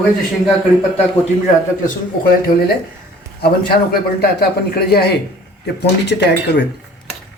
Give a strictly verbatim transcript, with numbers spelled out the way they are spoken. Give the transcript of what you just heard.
शेवग्याच्या शेंगा, कढीपत्ता, कोथिंबीर, अद्रक, लसूण उकळायला ठेवलेले आहे. आपण छान उकळेपर्यंत आता आपण इकडे जे आहे ते फोडणीची तयारी करूयात.